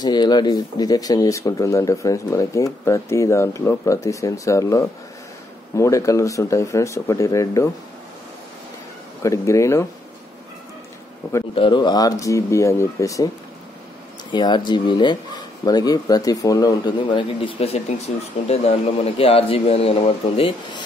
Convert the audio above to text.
ఎలా detection చేసుకుంటుందంటే friends, మనకి ప్రతి దాంట్లో ప్రతి సెన్సార్లో మూడే కలర్స్ ఉంటాయి ఫ్రెండ్స్. ఒకటి రెడ్, ఒకటి గ్రీన్, ఒకటి ఉంటారు RGB అని చెప్పేసి. ఈ RGBనే మనకి ప్రతి ఫోన్లో ఉంటుంది. మనకి డిస్ప్లే సెట్టింగ్స్ చూసుకుంటే దాంట్లో మనకి RGB అని కనబడుతుంది.